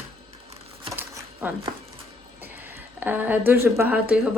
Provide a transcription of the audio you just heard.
Он. Дуже багато його.